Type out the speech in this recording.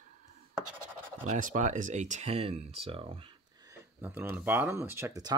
Last spot is a 10, so nothing on the bottom. Let's check the top.